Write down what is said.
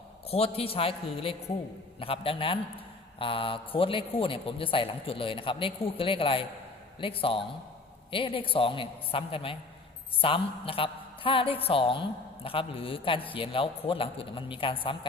โค้ดที่ใช้คือเลขคู่นะครับ ดังนั้น โค้ดเลขคู่เนี่ยผมจะใส่หลังจุดเลยนะครับ เลขคู่คือเลขอะไร เลข 2 เอ๊ะเลข2เนี่ยซ้ำกันไหม ซ้ำนะครับ ถ้าเลข2นะครับหรือการเขียนแล้วโค้ดหลังจุดเนี่ยมันมีการซ้ำกัน